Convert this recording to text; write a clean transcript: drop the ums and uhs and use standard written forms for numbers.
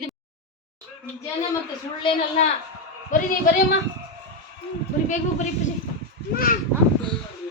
ನಿಜಾನೇ ಮತ್ತೆ, ಸುಳ್ಳೇನಲ್ಲ. ಬರೀ ನೀ ಬರೀ ಅಮ್ಮ, ಬರೀ, ಬೇಗ ಬರೀ ಪೂಜೆ. ಹಾಂ.